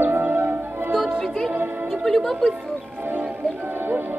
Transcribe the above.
В тот же день, не полюбопытствовав взглянуть на Петербург,